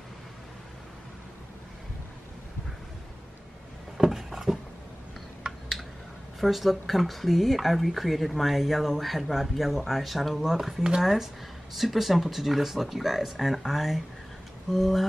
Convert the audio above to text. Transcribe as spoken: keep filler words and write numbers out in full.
First look complete. I recreated my yellow head wrap, yellow eyeshadow look for you guys. Super simple to do this look, you guys, and I love